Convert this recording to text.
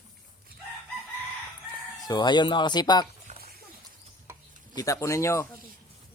So ayun mga kasipak. Kita po ninyo.